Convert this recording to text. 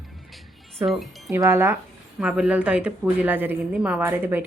So ఇవాళ మా పిల్లలతో అయితే పూజ ఇలా జరిగింది. మా వారైతే బయట.